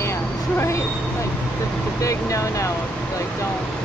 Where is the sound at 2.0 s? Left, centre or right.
Left.